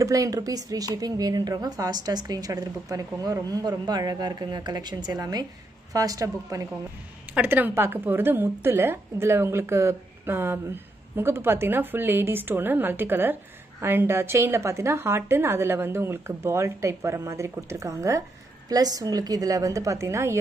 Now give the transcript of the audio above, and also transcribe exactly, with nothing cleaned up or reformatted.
Triple nine rupees free shipping. வேணுன்றவங்க ஃபாஸ்ட்டாக screenshot எடுத்து புக் பண்ணிக்கோங்க. ரொம்ப ரொம்ப அழகாக இருக்குங்க கலெக்ஷன்ஸ் எல்லாமே. ஃபாஸ்ட்டாக புக் பண்ணிக்கோங்க. அடுத்து நம்ம பார்க்க போகிறது முத்தில். இதில் உங்களுக்கு முகப்பு பார்த்தீங்கன்னா full A D stone, multi colour, and செயினில் பார்த்தீங்கன்னா ஹார்ட்டுன்னு அதில் வந்து உங்களுக்கு பால் டைப் வர மாதிரி கொடுத்துருக்காங்க. ப்ளஸ் உங்களுக்கு இதில் வந்து பார்த்தீங்கன்னா.